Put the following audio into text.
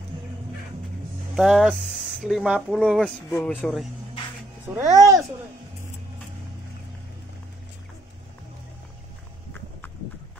Tes 50 wis mbuh wis sore. Sore, sore.